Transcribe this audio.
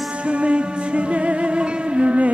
Hasretlerle.